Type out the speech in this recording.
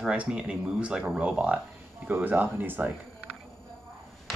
Me, and he moves like a robot. He goes up and he's like.